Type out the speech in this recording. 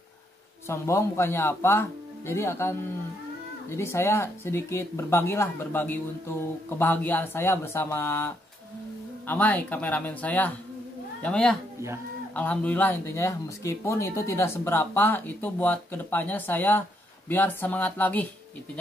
Sombong bukannya apa, jadi saya sedikit berbagilah, berbagi untuk kebahagiaan saya bersama Amai, kameramen saya. Ya Mai ya? Ya. Alhamdulillah intinya ya, meskipun itu tidak seberapa, itu buat kedepannya saya biar semangat lagi intinya.